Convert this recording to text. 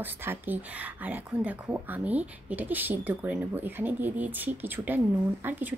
থাকেই। আর এখন দেখো আমি এটাকে সিদ্ধ করে নেব। এখানে দিয়ে দিয়েছি কিছুটা নুন আর কিছুটা।